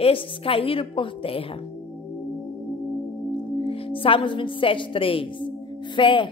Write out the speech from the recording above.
Estes caíram por terra. Salmos 27, 3. Fé.